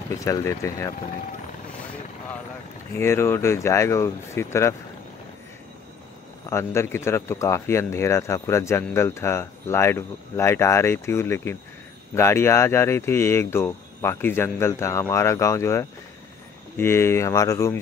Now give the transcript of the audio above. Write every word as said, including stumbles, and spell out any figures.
पे चल देते हैं अपने। ये रोड जाएगा उसी तरफ। अंदर की तरफ तो काफ़ी अंधेरा था, पूरा जंगल था। लाइट लाइट आ रही थी लेकिन गाड़ी आ जा रही थी एक दो, बाकी जंगल था। हमारा गांव जो है, ये हमारा रूम।